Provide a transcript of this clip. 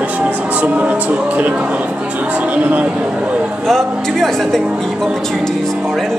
Is it somewhere at all capable of producing in an ideal world? To be honest, I think the opportunities are endless.